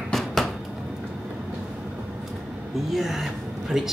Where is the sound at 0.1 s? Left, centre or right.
Centre.